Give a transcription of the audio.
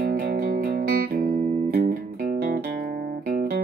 (no speech)